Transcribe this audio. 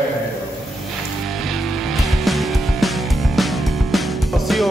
Sigo.